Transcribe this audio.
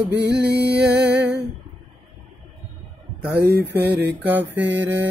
বিলিয়ে। তাইফের কাফের।